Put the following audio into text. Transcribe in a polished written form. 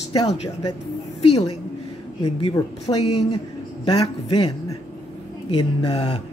Nostalgia, that feeling when we were playing back then in